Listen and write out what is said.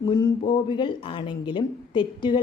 മുൻകോപികൾ ആണെങ്കിലും തെറ്റുകൾ.